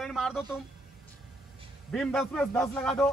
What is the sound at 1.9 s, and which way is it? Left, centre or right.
Speech, centre.